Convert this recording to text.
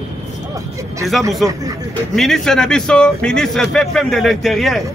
Eza buzoba. Ministre na biso, ministre VPM de l'Intérieur.